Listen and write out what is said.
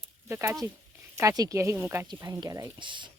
તો કાચી કાચી કે હું કાચી ભાંગ્યા લાવીશ.